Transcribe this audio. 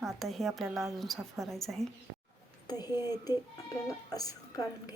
आता हे आपल्याला अजून साफ करायचं आहे. तर हे आहे ते आपल्याला असं काढून घ्यायचं.